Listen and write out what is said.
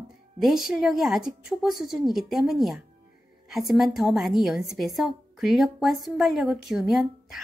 내 실력이 아직 초보 수준이기 때문이야. 하지만 더 많이 연습해서 근력과 순발력을 키우면 다